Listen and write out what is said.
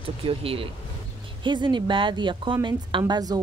Tukio hili. Hizi ni baadhi ya comments ambazo.